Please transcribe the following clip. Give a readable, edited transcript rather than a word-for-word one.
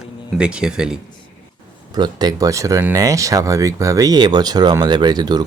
দেখিয়ে ফেলি। প্রত্যেক বছরের ন্যায় স্বাভাবিকভাবেই এবছরও আমাদের বাড়িতে দুর্গা।